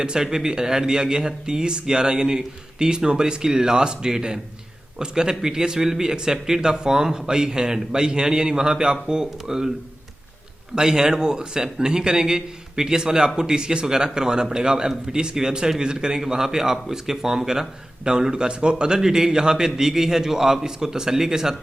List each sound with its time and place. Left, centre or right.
0.0 s a man's voice: centre
10.8 s a man's voice: centre